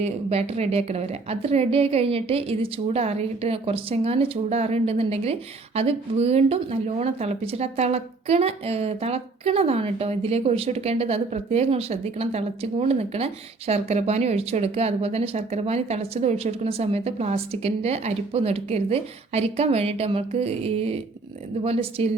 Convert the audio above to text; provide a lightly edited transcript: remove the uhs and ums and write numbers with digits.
Batter റെഡിയാക്കണ വരെ. അത് റെഡിയായി കഴിഞ്ഞിട്ട് ഇത് ചൂടാറിയിട്ട് കുറച്ചെങ്ങാനും ചൂടാറിയിട്ടുണ്ടെന്നുണ്ടെങ്കിൽ അത് വീണ്ടും നല്ലോണം തിളപ്പിച്ചിട്ട് ആ തിളക്കണതാണ് കേട്ടോ ഇതിലേക്ക് ഒഴിച്ചു കൊടുക്കേണ്ടത്. അത് പ്രത്യേകം ശ്രദ്ധിക്കണം. തിളച്ചുകൊണ്ട് നിൽക്കണ ശർക്കരപ്പാനി ഒഴിച്ചു കൊടുക്കുക. അതുപോലെ തന്നെ ശർക്കരപ്പാനി തിളച്ചത് ഒഴിച്ചു കൊടുക്കുന്ന സമയത്ത് പ്ലാസ്റ്റിക്കിന്റെ അരിപ്പൊന്നും എടുക്കരുത്. അരിക്കാൻ വേണ്ടിയിട്ട് നമ്മൾക്ക് ഈ ഇതുപോലെ സ്റ്റീലിന്റെ